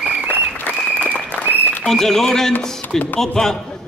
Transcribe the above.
Unser Lorenz, ich bin Opa.